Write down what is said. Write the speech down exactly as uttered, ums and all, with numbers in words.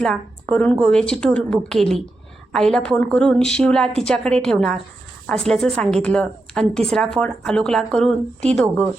ला करून गोव्याची टूर बुक केली. आईला फोन करून शिवला तिच्याकडे ठेवणार असल्याचं सांगितलं आणि तिसरा फोन आलोकला करून ती दोघं.